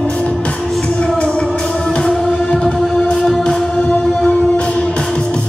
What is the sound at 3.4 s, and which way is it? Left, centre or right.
Music, left.